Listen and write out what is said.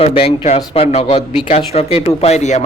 Bank transfer, Nagad, bKash, Rocket, Upay, Ria.